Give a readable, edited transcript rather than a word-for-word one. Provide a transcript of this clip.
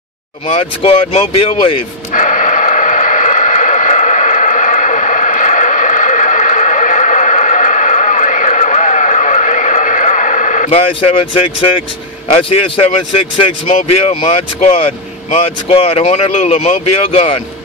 Mod Squad, Mobile Wave. By 766, I see a 766 Mobile, Mod Squad, Mod Squad, Honolulu, Mobile gone.